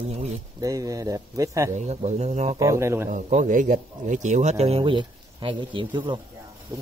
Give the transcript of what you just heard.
Nha quý vị. Đế đẹp vết ha. Rễ rất bự, nó có đây luôn nè. Có rễ gịch, rễ chịu hết trơn nha quý vị. Hai rễ chịu trước luôn. Đúng.